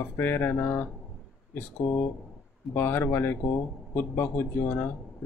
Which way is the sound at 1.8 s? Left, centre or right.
Left.